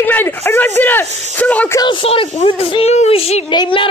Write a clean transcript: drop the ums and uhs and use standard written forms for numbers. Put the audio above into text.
Eggman, and I'm gonna somehow kill Sonic with this new machine named.